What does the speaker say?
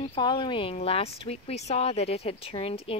Following last week, we saw that it had turned